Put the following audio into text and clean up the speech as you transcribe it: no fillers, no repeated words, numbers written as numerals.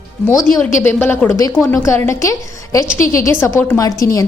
ಮೋದಿಯವರಿಗೆ ಬೆಂಬಲ ಕೊಡಬೇಕು ಅನ್ನೋ ಕಾರಣಕ್ಕೆ HDKಗೆ ಸಪೋರ್ಟ್ ಮಾಡ್ತೀನಿ.